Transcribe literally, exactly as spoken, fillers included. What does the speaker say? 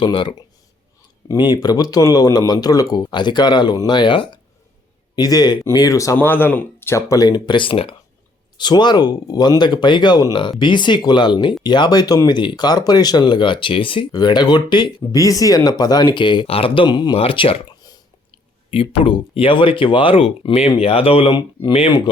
ఉన్నారు. మీ ప్రభుత్వంలో ఉన్న మంత్రులకు అధికారాలు ఉన్నాయా? ఇదే మీరు సమాధానం చెప్పలేని ప్రశ్న. సుమారు వందకు పైగా ఉన్న బీసీ కులాల్ని యాభై తొమ్మిది కార్పొరేషన్లుగా చేసి విడగొట్టి బీసీ అన్న పదానికే అర్థం మార్చారు. ఇప్పుడు ఎవరికి వారు మేం యాదవులం, మేం.